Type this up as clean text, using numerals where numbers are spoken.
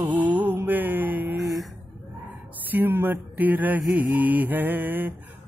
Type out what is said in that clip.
में सिमट रही है।